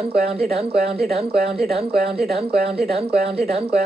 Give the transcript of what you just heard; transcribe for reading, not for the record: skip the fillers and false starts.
Ungrounded, ungrounded, ungrounded, ungrounded, ungrounded, ungrounded, ungrounded.